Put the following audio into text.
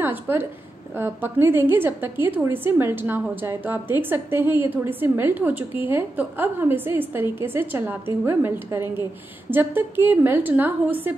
आंच पर पकने देंगे जब तक ये थोड़ी सी मेल्ट ना हो जाए। तो आप देख सकते हैं ये थोड़ी सी मेल्ट हो चुकी है। तो अब हम इसे इस तरीके से चलाते हुए मेल्ट करेंगे। जब तक ये मेल्ट ना हो उससे।